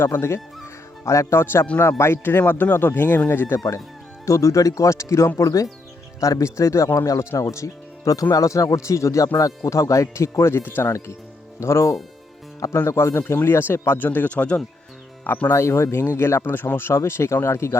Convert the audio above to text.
আপনাদেরকে। আর একটা হচ্ছে আপনারা বাই ট্রেনের মাধ্যমে অথবা ভেঙে ভেঙে যেতে পারেন। তো দুইটারই কস্ট কীরকম পড়বে তার বিস্তারিত এখন আমি আলোচনা করছি। প্রথমে আলোচনা করছি যদি আপনারা কোথাও গাড়ি ঠিক করে যেতে চান আর কি। ধরো আপনাদের কয়েকজন ফ্যামিলি আছে, 5 জন থেকে 6 জন, আপনারা এইভাবে ভেঙে গেলে আপনাদের সমস্যা হবে, সেই কারণে আর কি।